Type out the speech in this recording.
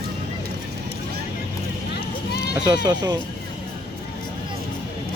আসো আসো আসো।